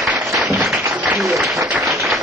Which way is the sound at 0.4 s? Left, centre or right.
Centre.